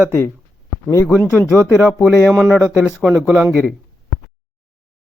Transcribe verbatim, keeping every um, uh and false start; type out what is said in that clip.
మీ గురించి జ్యోతిరావు పూలే ఏమన్నాడో తెలుసుకోండి గులాంగిరి.